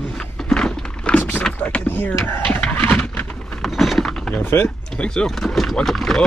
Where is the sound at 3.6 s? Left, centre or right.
Centre.